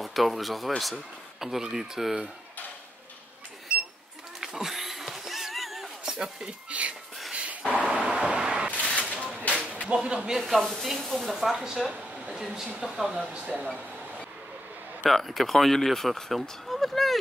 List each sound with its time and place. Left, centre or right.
0.0 s speech: centre
4.4 s a sound: centre
6.1 s speech: centre
6.7 s whispering: right
7.7 s a sound: right
9.8 s speech: right
10.4 s speech: centre
13.2 s speech: right
15.0 s speech: centre